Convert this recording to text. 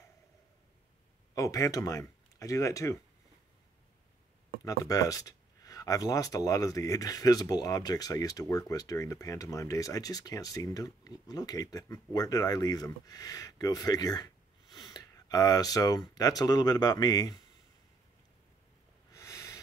Oh, pantomime. I do that too. Not the best. I've lost a lot of the invisible objects I used to work with during the pantomime days. I just can't seem to locate them. Where did I leave them? Go figure. So that's a little bit about me.